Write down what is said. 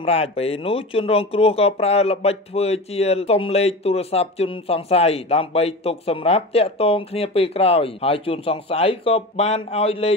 រេច។ ពេលនោះជនរងគ្រោះក៏ប្រើល្បិចធ្វើជាសុំលេខទូរស័ព្ទជនសង្ស័យដើម្បីទុកសម្រាប់តាក់ទងគ្នាពេលក្រោយ ហើយជនសង្ស័យក៏បានឲ្យលេខ។